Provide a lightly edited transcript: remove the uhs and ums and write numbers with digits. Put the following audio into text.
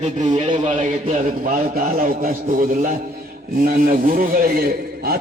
ವೇಳೆ ಭಾಳ ಆಗೈತಿ, ಅದಕ್ಕೆ ಬಹಳ ಕಾಲ ಅವಕಾಶ ತಗೋದಿಲ್ಲ. ನನ್ನ ಗುರುಗಳಿಗೆ.